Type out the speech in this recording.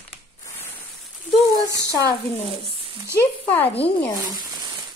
2 chávenas de farinha.